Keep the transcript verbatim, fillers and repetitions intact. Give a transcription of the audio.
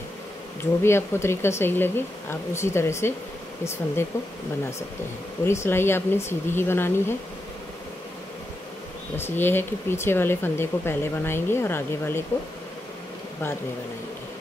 जो भी आपको तरीका सही लगे आप उसी तरह से इस फंदे को बना सकते हैं। पूरी सिलाई आपने सीधी ही बनानी है, बस ये है कि पीछे वाले फंदे को पहले बनाएंगे और आगे वाले को बाद में बनाएंगे।